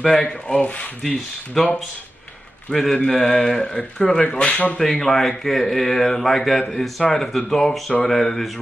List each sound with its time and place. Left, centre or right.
0.0 s speech: centre
1.0 s speech: centre
2.7 s speech: centre
4.7 s speech: centre